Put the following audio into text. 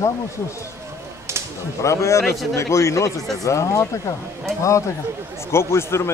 Само с... Браво, я не го и носеха, за. А, така. А, така. С колко инструмента?